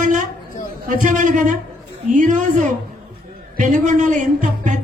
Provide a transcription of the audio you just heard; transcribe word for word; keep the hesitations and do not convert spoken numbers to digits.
వచ్చేవాళ్ళు కదా. ఈ రోజు పెనుగొండలో ఎంత పెద్ద.